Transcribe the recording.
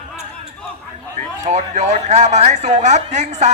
ติชนโยนข้ามมาให้สู่ครับ ยิง